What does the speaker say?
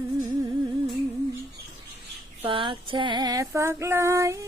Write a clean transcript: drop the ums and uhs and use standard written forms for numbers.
ฝากแชร์ฝากไลค์